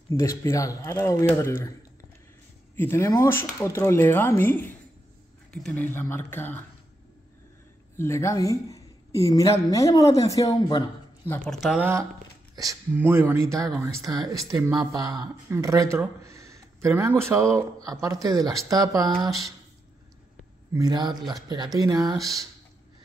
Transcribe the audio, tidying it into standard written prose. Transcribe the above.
De espiral. Ahora lo voy a abrir. Y tenemos otro Legami. Aquí tenéis la marca Legami. Y mirad, me ha llamado la atención, bueno, la portada es muy bonita con este mapa retro, pero me han gustado, aparte de las tapas, mirad las pegatinas.